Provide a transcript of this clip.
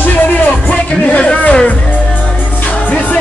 Breaking the Yes, sir. He said.